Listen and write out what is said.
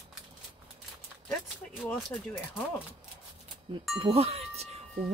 That's what you also do at home. What?